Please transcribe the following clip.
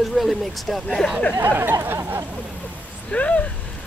It's really mixed up now.